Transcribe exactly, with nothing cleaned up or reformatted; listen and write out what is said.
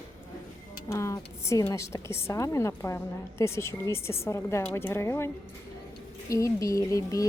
А, ціни ж такі самі, напевне, тисяча двісті сорок дев'ять гривень. І білі, білі.